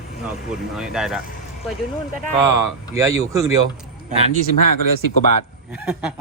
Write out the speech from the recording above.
เอาคุณเอาได้ละ เปิดอยู่นู่นก็ได้ ก็เหลืออยู่ครึ่งเดียวหาร25ก็เหลือ10กว่าบาท